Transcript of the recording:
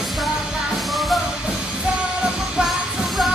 Start life all over, set up a back to.